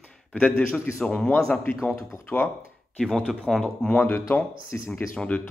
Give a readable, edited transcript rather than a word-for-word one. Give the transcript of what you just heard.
Peut-être des choses qui seront moins impliquantes pour toi, qui vont te prendre moins de temps, si c'est une question de temps.